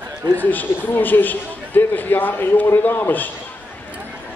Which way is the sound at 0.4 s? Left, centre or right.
Left.